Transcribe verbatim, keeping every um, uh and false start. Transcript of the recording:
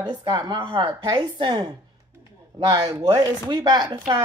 This got my heart pacing. Like, what is we about to find?